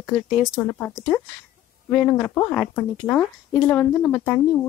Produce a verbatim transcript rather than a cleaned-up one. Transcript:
Taste வந்து பார்த்துட்டு வேணுங்கிறப்போ add பண்ணிக்கலாம். இதில் வந்து நம்ம தண்ணி.